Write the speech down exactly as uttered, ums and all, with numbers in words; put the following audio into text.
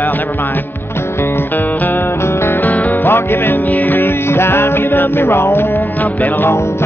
Well, never mind. Forgiving you each time you done me wrong. I've been a long time.